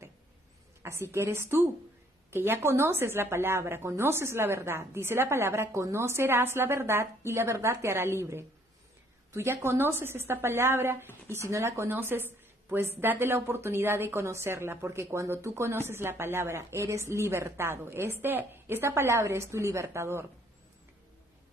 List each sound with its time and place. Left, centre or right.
0.8 s a woman's voice: right